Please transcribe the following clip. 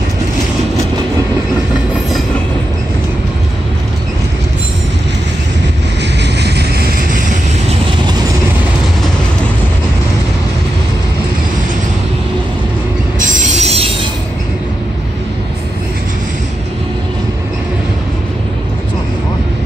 It's on.